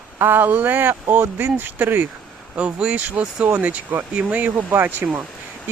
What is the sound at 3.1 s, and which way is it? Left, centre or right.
Speech, right.